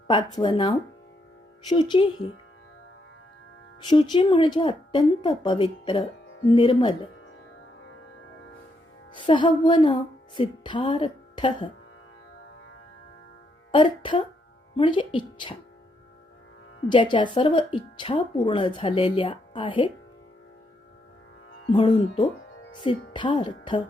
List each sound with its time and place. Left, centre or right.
0.1 s speech: centre
3.8 s speech: left
9.1 s speech: left
13.7 s speech: left
16.9 s speech: left
21.7 s speech: left